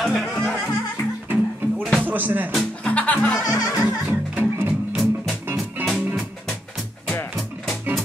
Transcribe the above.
俺のソロしてない。